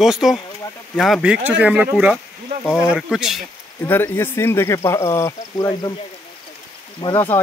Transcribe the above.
दोस्तों यहाँ भीग चुके हैं हम लोग पूरा, और कुछ इधर ये सीन देखे पूरा एकदम मज़ा सा।